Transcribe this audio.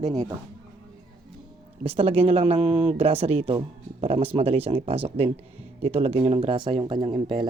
Ganito. Basta lagyan nyo lang ng grasa rito para mas madali siyang ipasok din. Dito lagyan nyo ng grasa yung kanyang impeller.